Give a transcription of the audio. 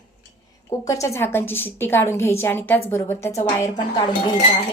कुकरच्या झाकणची शिट्टी काढून घ्यायची आणि त्याचबरोबर त्याचा वायर पण काढून घ्यायचा आहे.